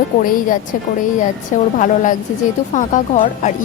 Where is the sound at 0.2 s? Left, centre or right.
Left.